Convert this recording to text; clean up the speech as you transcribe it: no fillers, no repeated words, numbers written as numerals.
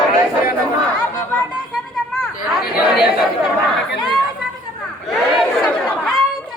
Happy birthday, Sabithamma. Jai Sabithamma. Jai.